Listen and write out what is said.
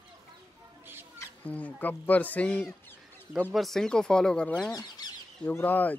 गब्बर सिंह को फॉलो कर रहे हैं युवराज।